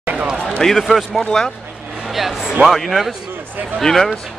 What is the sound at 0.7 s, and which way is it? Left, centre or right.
Speech, centre.